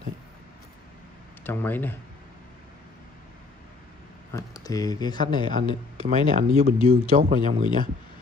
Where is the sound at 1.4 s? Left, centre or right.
Centre.